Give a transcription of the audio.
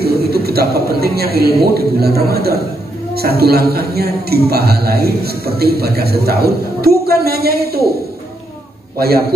Itu betapa pentingnya ilmu di bulan Ramadan. Satu langkahnya dipahalai seperti ibadah setahun. Bukan hanya itu.